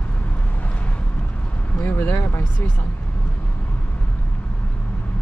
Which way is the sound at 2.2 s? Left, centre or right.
Left.